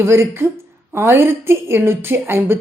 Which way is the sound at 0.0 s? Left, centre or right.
Right.